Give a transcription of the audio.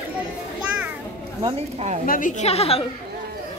Mummy cow. Mummy cow.